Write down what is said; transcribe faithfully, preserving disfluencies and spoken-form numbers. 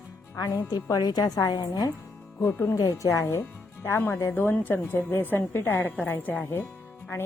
आणि ती पळीच्या साहाय्याने घोटून घ्यायची आहे. त्यामध्ये दोन चमचे बेसन पीठ ॲड करायचे आहे आणि.